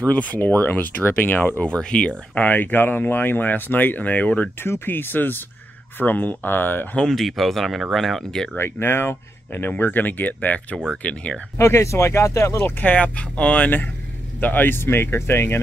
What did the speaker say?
through the floor and was dripping out over here. I got online last night and I ordered two pieces from Home Depot that I'm going to run out and get right now, and then we're going to get back to work in here. Okay, so I got that little cap on the ice maker thing, and